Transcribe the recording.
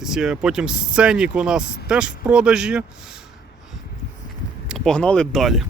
Потім Сценік у нас теж в продажі. Погнали далі.